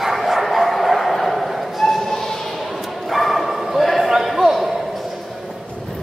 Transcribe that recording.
Pra Globo.